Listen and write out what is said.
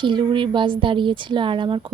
শিলিগুড়ির বাস দাঁড়িয়েছিল আর আমার খুব।